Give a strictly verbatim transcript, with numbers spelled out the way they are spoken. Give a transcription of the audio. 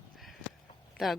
Так.